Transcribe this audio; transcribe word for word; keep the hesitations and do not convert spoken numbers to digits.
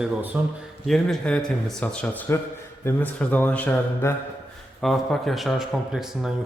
Xeyir olsun. Yeni bir həyət evimiz satışa çıxıb. Evimiz Xırdalan şəhərində Ağpark yaşayış kompleksindən.